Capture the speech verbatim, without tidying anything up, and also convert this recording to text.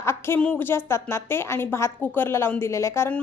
अख्खे मूग जे असतात ना ते आणि भात कुकरला लावून दिलेला आहे, कारण.